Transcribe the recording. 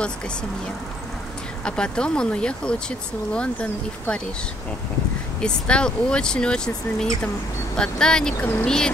Флотской семье. А потом он уехал учиться в Лондон и в Париж. И стал очень-очень знаменитым ботаником, медиком.